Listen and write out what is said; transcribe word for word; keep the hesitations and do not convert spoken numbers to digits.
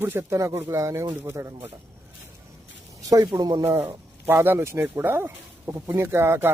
ఇప్పుడు చెప్తా నా కొడుకులాగానే ఉండిపోతాడు అనమాట. సో ఇప్పుడు మొన్న పాదాలు వచ్చినాయి కూడా ఒక పుణ్య.